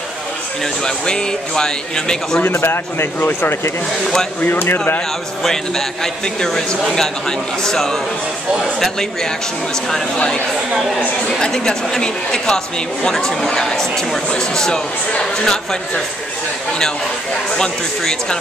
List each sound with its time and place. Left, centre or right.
0.8 s speech: centre
2.6 s speech: left
4.0 s speech: centre
4.4 s speech: left
4.7 s speech: left
5.4 s speech: centre
17.5 s speech: centre